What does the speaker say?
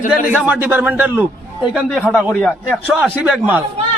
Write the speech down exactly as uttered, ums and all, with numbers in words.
আমার ডিপার্টমেন্টের লোক এইখান থেকে খাটা করিয়া একশো আশি ব্যাগ মাল।